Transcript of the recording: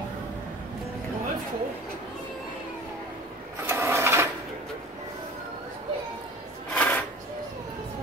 Well, that's cool.